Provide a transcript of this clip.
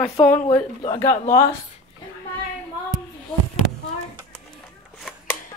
My phone got lost. In my mom's boyfriend's car.